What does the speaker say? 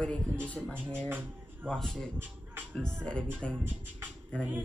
Already conditioned my hair, washed it, and set everything that I needed.